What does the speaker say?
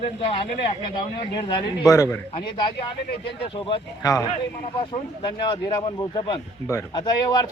आलेले आहे आपल्या दावणीवर भेट झालेली आहे. बरोबर आहे. आणि दाजी आलेले आहे त्यांच्यासोबत. हा. त्यांच्याही मनापासून धन्यवाद हिरामन भाऊचं पण. आता हे वार.